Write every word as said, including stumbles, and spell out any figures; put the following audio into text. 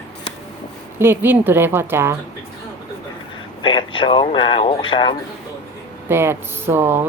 เลขวินตัวใดพ่อจ๋า แปดสองห้าหกสาม แปดสอง